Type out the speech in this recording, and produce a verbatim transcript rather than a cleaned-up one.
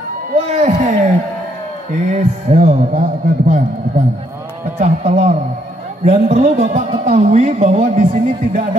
Weh, is. Ayo, Pak, ke depan, ke depan. Pecah telur. Dan perlu Bapak ketahui bahwa di sini tidak ada.